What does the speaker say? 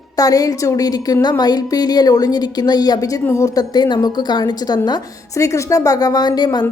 തലയിൽ ചൂടിയിരിക്കുന്ന മയിൽപീലിയിൽ ഒളിഞ്ഞിരിക്കുന്ന ഈ അഭിജിത്ത് മുഹൂർത്തത്തെ നമുക്ക് കാണിച്ചു തന്ന ശ്രീകൃഷ്ണ ഭഗവാന്റെ.